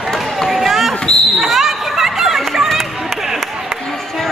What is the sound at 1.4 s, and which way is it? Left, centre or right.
Basketball bounce, centre.